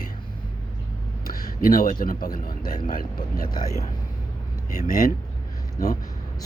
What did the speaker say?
Ginawa ito ng Panginoon dahil mahal po niya tayo. Amen? No?